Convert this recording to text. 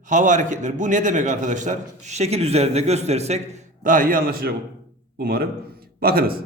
Hava hareketleri. Bu ne demek arkadaşlar? Şekil üzerinde gösterirsek daha iyi anlaşılacak umarım. Bakınız.